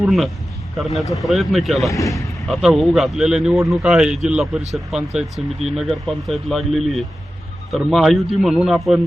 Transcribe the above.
पूर्ण करण्याचा प्रयत्न केला. आता होऊ घातलेल्या निवडणूक आहे, जिल्हा परिषद, पंचायत समिती, नगरपंचायत लागलेली आहे, तर महायुती म्हणून आपण.